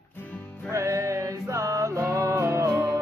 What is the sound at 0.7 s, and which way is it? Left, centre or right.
Music, right.